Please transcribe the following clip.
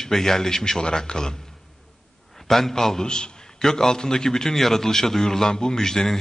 Ve yerleşmiş olarak kalın. Ben Pavlus, gök altındaki bütün yaratılışa duyurulan bu müjdenin